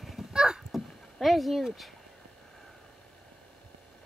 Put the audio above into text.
They're huge.